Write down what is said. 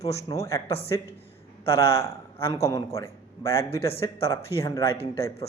প্রশ্ন একটা সেট তারা আনকমন করে বা এক দুইটা সেট তারা free hand writing type.